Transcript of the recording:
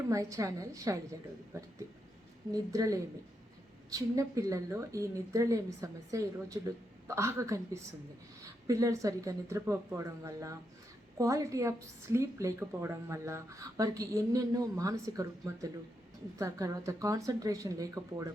My channel Shailaja Dodiparthi. నిద్రలేమి, చిన్న పిల్లల్లో ఈ నిద్రలేమి సమస్య ఈ రోజుల్లో బాగా కనిపిస్తుంది. పిల్లలు సరిగ్గా నిద్రపోకపోవడం వల్ల, quality of sleep లేకపోవడం వల్ల వారికి ఎన్నెన్నో మానసిక రుగ్మతలు, తర్వాత కాన్సన్ట్రేషన్ లేకపోవడం.